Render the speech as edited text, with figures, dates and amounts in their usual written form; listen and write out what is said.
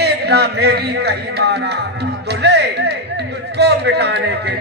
एक ना मेरी कही माना, तो ले तुझको मिटाने के।